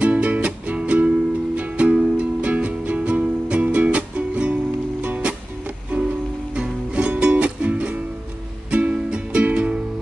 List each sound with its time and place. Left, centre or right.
0.0 s music: right
6.5 s music: centre